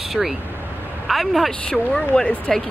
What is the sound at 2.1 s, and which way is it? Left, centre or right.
Speech, centre.